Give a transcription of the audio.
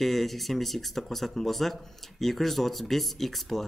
85x-ті қосатын болсақ, 235x болады.